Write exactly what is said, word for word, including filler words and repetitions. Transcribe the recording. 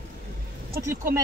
قلت لكم.